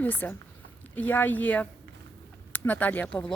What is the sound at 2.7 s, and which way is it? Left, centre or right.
Speech, centre.